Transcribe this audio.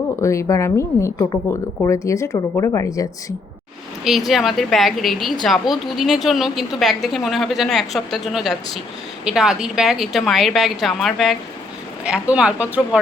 এবার আমি টোটো করে দিয়েছে, টোটো করে বাড়ি যাচ্ছি। এই যে আমাদের ব্যাগ রেডি, যাব দুদিনের জন্য, কিন্তু ব্যাগ দেখে মনে হবে যেন এক সপ্তাহের জন্য যাচ্ছি। এটা আদির ব্যাগ, এটা মায়ের ব্যাগ, এটা আমার ব্যাগ, এত মালপত্র ভরা।